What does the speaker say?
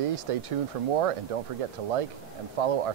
Stay tuned for more, and don't forget to like and follow our